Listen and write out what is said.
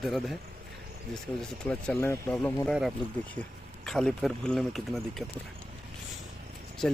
दर्द है, जिसकी वजह से थोड़ा चलने में प्रॉब्लम हो रहा है। और आप लोग देखिए खाली पैर भूलने में कितना दिक्कत हो रहा है।